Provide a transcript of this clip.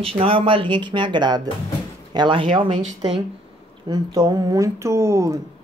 Não é uma linha que me agrada. Ela realmente tem um tom muito.